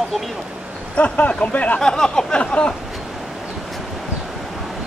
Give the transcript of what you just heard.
For me, no. Compared lah. Not compared.